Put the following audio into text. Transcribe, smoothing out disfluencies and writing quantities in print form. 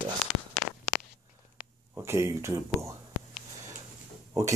Yes. Okay, YouTube. Okay.